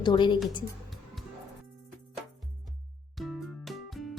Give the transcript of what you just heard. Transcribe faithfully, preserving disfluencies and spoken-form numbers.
ধরে রেখেছি।